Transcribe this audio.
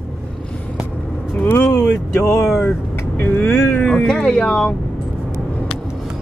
Ooh, it's dark. Ooh. Okay, y'all.